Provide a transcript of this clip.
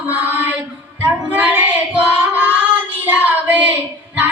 തങ്ങളെ ത്വാഹാ നിലാവേ.